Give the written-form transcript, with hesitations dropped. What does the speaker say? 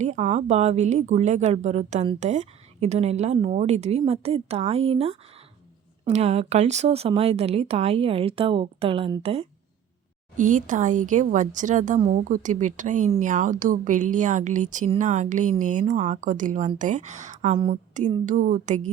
ಆ ಬಾವಿಲಿ ಗುಳ್ಳೆಗಳು ಬರುತ್ತಂತೆ. ಇದನ್ನೆಲ್ಲ ನೋಡಿದ್ವಿ. ಮತ್ತು ತಾಯಿನ ಕಳಿಸೋ ಸಮಯದಲ್ಲಿ ತಾಯಿ ಅಳ್ತಾ ಹೋಗ್ತಾಳಂತೆ. ಈ ತಾಯಿಗೆ ವಜ್ರದ ಮೂಗುತಿ ಬಿಟ್ಟರೆ ಇನ್ಯಾವುದು ಬೆಳ್ಳಿ ಆಗಲಿ ಚಿನ್ನ ಆಗಲಿ ಇನ್ನೇನು ಹಾಕೋದಿಲ್ವಂತೆ. ಆ ಮುತ್ತಿಂದು ತೆಗಿ.